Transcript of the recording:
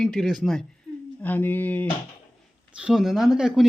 Interest नाही. आणि सोनं नाणं काय कोणी.